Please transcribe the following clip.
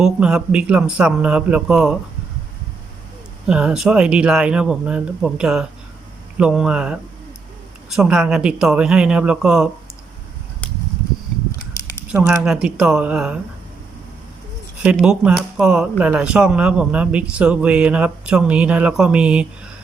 นะครับบิ๊กลำซัมนะครับ แล้วก็ ช่อง ID Line นะครับผมนะผมจะ ลง ช่องทางการติดต่อไปให้นะครับ แล้วก็ ช่องทางการติดต่อFacebook นะครับ ก็หลาย ๆ ช่องนะครับผมนะ Big Survey นะครับ ช่องนี้นะ แล้วก็มี